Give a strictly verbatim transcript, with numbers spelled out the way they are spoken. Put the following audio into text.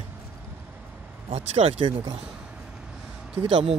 あっちから来てるのか。ということはもう。